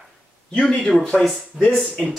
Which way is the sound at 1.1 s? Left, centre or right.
Centre.